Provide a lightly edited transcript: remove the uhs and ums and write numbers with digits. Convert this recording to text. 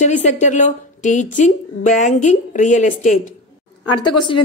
സെക്ടറിലോ teaching, banking, real estate. അടുത്ത question.